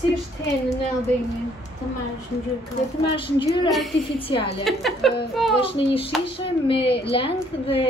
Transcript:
Si është henna në Albanian? Të marrësh ngjyrë. Dhe të marrësh ngjyrë artificiale. Është në një shishe me lëng dhe.